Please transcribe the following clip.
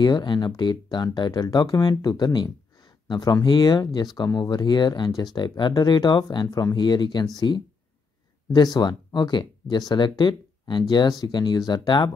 Here and update the untitled document to the name. Now from here just come over here and just type @ of, and from here you can see this one. Okay, just select it and just you can use a tab.